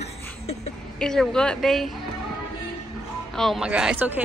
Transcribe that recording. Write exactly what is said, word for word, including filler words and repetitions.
Is your what, babe? Oh my god, it's okay.